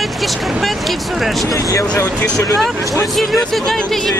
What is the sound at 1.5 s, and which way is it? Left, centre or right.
Speech, left.